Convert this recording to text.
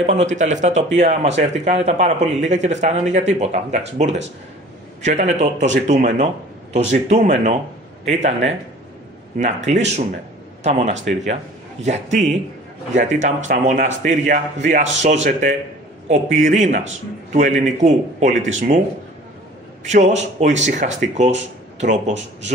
Είπαν ότι τα λεφτά τα οποία μαζεύτηκαν ήταν πάρα πολύ λίγα και δεν φτάνανε για τίποτα. Εντάξει, μπουρδες. Ποιο ήταν το ζητούμενο; Το ζητούμενο ήτανε να κλείσουν τα μοναστήρια. Γιατί; Γιατί στα μοναστήρια διασώζεται ο πυρήνας του ελληνικού πολιτισμού. Ποιος; Ο ησυχαστικός τρόπος ζωής.